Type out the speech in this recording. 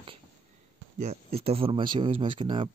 Ya, esta formación es más que nada.